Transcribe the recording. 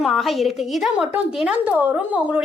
இருக்கு. இதை மட்டும் தினந்தோறும் உங்களுடைய